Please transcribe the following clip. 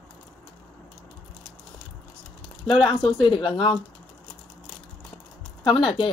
Lâu lâu ăn sushi thiệt là ngon. Không có nào chê.